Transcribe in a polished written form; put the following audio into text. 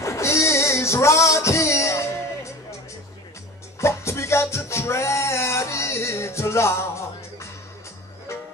Is rocky, but we got to tread it along.